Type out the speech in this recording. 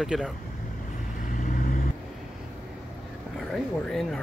Check it out. All right, we're in our